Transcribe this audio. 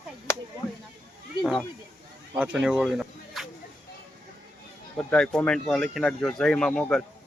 હા, માથું ને ઓળવી નાખ. બધાય કોમેન્ટમાં લખી નાખજો જય માં મોગલ.